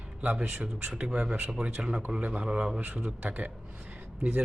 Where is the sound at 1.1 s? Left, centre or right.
Centre.